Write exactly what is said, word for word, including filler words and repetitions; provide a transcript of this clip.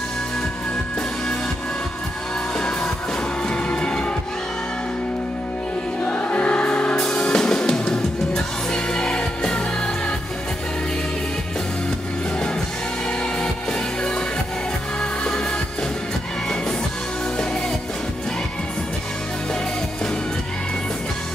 (no speech)